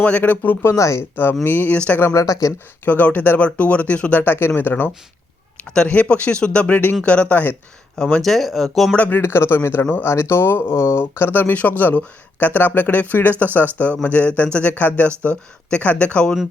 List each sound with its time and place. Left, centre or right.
0.0 s speech: left
0.6 s speech: left
1.1 s speech: left
2.0 s speech: left
2.2 s speech: left
2.8 s speech: left
4.2 s speech: left
5.6 s speech: centre
8.2 s speech: centre
9.0 s speech: left